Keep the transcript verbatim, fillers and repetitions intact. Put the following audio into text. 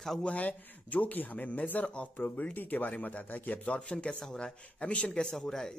हुआ है, जो कि हमें measure of probability के बारे में बताता है कि एब्जॉर्प्शन कैसा हो रहा है, एमिशन कैसा हो रहा है।